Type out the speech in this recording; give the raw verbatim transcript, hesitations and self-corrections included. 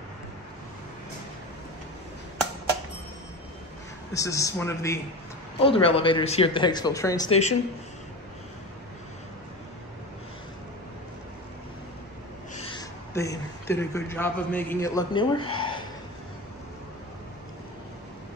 This is one of the older elevators here at the Hicksville train station. They did a good job of making it look newer.